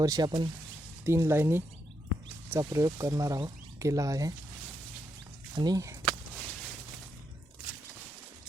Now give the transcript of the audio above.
वर्षी आपण तीन लाईनीचा प्रयोग करणार आहोत, केला आहे. आणि.